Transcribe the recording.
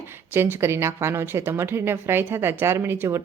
Change કરી નાખવાનો છે. તો મઠરીને ફ્રાય થતાં 4 મિનિટ જેવો.